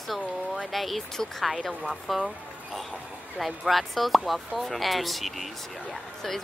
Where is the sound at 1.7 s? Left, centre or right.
Right.